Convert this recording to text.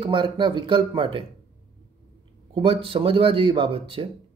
માર્કના વિકલ્પ માટે ખૂબ જ સમજવા જેવી બાબત છે.